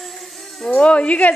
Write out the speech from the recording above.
Whoa, you guys.